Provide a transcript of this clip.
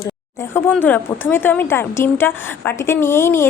দেখো বন্ধুরা, প্রথমে তো আমি ডিমটা বাটিতে নিয়েই নিয়ে।